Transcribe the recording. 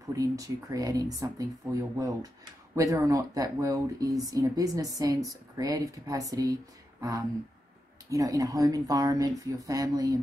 Put into creating something for your world, whether or not that world is in a business sense, a creative capacity, you know, in a home environment for your family and